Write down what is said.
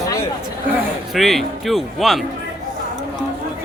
3, 2, 1.